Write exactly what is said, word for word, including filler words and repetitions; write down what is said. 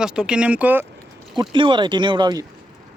असतो की नेमकं कुठली व्हरायटी निवडावी.